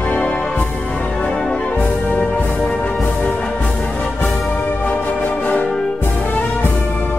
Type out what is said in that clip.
(no speech)